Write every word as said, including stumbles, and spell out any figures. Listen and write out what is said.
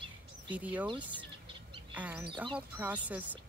videos and the whole process.